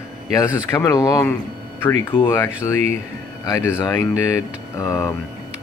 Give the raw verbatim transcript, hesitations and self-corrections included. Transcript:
Yeah, this is coming along pretty cool actually. I designed it. Um,